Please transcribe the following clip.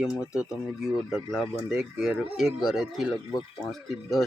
તો તમે જુઓ, ઢગલાબંધ એક ઘરેથી લગભગ 5થી 10.